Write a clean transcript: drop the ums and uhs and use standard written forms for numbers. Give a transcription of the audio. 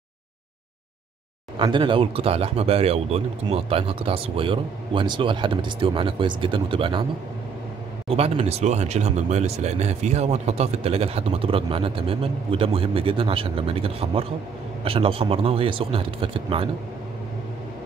عندنا الأول قطع لحمه بقري أو ضاني، نكون مقطعينها قطع صغيرة وهنسلقها لحد ما تستوي معانا كويس جدا وتبقى ناعمة. وبعد ما نسلقها هنشيلها من المية اللي سلقناها فيها وهنحطها في التلاجة لحد ما تبرد معانا تماما، وده مهم جدا عشان لما نيجي نحمرها، عشان لو حمرناها وهي سخنة هتتفتفت معانا.